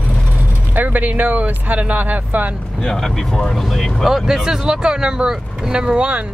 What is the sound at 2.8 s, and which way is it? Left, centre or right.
Speech, centre.